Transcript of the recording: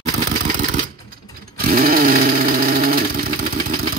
(no speech)